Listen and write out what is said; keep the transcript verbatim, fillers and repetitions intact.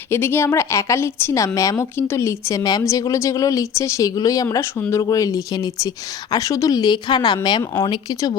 এদিকে আমরা একা লিখছি না, ম্যামও কিন্তু লিখছে। ম্যাম যেগুলো যেগুলো লিখছে সেগুলোই আমরা সুন্দর করে লিখে নিচ্ছি। আর শুধু লেখা না, ম্যাম অনেক কিছু।